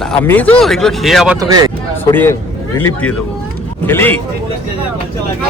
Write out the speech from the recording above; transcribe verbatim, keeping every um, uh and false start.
আমি তো এগুলো খেয়ে আবার তোকে সরিয়ে রিলিফ দিয়ে দেবো। খেলি?